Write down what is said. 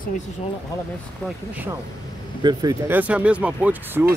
São esses rolamentos que estão aqui no chão. Perfeito. Essa é a mesma ponte que se usa.